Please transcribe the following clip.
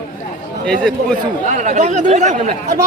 এই যে কচু।